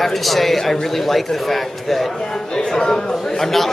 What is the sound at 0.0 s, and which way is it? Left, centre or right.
A man's voice, centre.